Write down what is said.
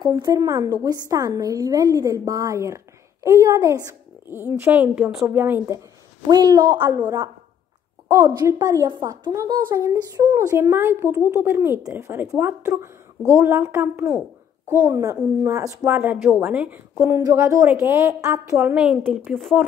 Confermando quest'anno i livelli del Bayern. E io adesso, in Champions ovviamente, quello allora, oggi il Paris ha fatto una cosa che nessuno si è mai potuto permettere, fare 4 gol al Camp Nou, con una squadra giovane, con un giocatore che è attualmente il più forte.